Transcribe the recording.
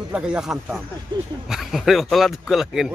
লাগাইয়া কান্দতাম। মানে, ওলা দুঃখ লাগে নি?